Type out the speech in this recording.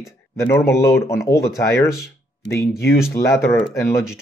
The normal load on all the tires, the induced lateral and longitudinal.